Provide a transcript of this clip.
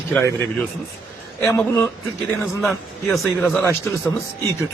Kiraya verebiliyorsunuz. Ama bunu Türkiye'de en azından piyasayı biraz araştırırsanız iyi kötü.